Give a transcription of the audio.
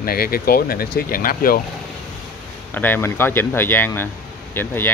Này cái cối này nó siết dàn nắp vô. Ở đây mình có chỉnh thời gian nè, chỉnh thời gian.